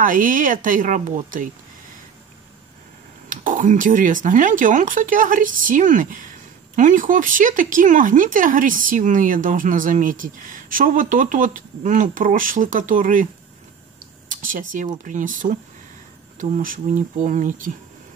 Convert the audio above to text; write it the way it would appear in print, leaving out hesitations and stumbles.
И этой работает. Как интересно. Гляньте, он, кстати, агрессивный. У них вообще такие магниты агрессивные, я должна заметить. Что вот тот вот, ну, прошлый, который... Сейчас я его принесу. То, может, вы не помните.